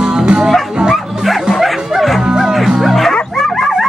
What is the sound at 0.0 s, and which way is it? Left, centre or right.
Music, right.